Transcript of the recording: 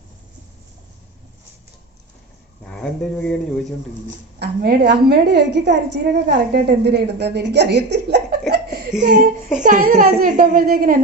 ഞാനെന്തേലും ചോദിച്ചോണ്ടിരിക്കും. അമ്മയുടെ ചോദിക്കും കരിച്ചീരൊക്കെ കറക്റ്റായിട്ട് എന്തിനാ ഇടുന്നത് എനിക്കറിയത്തില്ല. കഴിഞ്ഞ പ്രാവശ്യം ഇട്ടപ്പോഴത്തേക്കിന്.